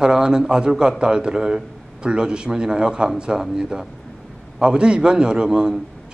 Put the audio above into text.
사랑하는 아들과 딸들을 불러주심을 인하여 감사합니다. 아버지, 이번 여름은